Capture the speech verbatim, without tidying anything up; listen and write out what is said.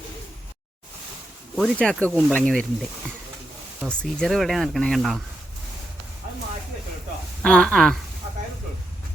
ഒരു ചാക്ക് കുമ്പളങ്ങ വരുന്നുണ്ട്. പ്രൊസീജിയർ ഇവിടെ നടക്കണേ കണ്ടോ? ആ ആ.